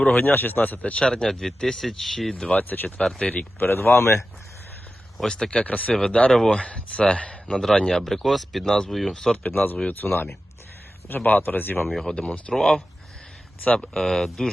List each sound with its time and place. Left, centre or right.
0.0 s speech: left
0.8 s speech: centre
2.5 s speech: left
3.0 s speech: centre
3.3 s speech: left
5.1 s speech: centre
7.8 s speech: centre
9.5 s speech: left
12.0 s speech: centre